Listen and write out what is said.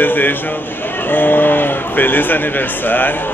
Desejo um feliz aniversário.